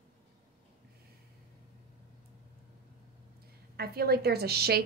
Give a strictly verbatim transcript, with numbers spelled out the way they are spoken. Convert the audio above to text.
I feel like there's a shake.